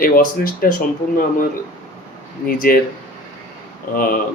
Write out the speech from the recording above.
এই ওয়াচলিস্টটা সম্পূর্ণ আমার নিজের।